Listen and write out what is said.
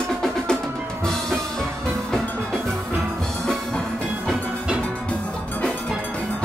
(no speech)